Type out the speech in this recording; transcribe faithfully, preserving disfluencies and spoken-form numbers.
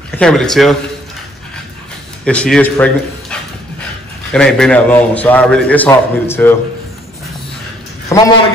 I can't really tell if she is pregnant. It ain't been that long, so I really, it's hard for me to tell. Come on,